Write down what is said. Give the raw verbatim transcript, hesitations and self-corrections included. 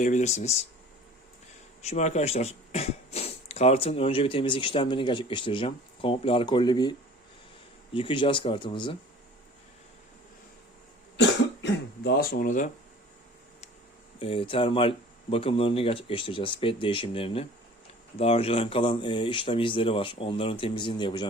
Koyabilirsiniz. Şimdi arkadaşlar, kartın önce bir temizlik işlemlerini gerçekleştireceğim. Komple alkolle bir yıkayacağız kartımızı. Daha sonra da e, termal bakımlarını gerçekleştireceğiz. Ped değişimlerini. Daha önceden kalan e, işlem izleri var. Onların temizliğini de yapacağım.